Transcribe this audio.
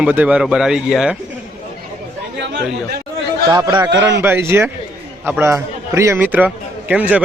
બધે બરોબર આવી ગયા હે, જોઈ લ્યો. તો આપણા કરણભાઈ છે, આપણા પ્રિય મિત્ર. કેમ છે?